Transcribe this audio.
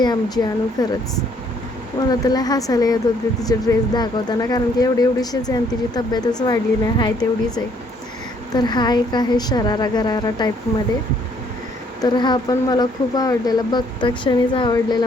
आमची अनु खरंच. मला तर लय हसायला येत होते तिचे ड्रेस दाखवताना, कारण की एवढी एवढीशीच आहे आणि तिची तब्येतच वाढली नाही, हाय तेवढीच आहे. तर हा एक आहे शरारा गरारा टाईपमध्ये, तर हा पण मला खूप आवडलेला, बघता क्षणीच आवडलेला.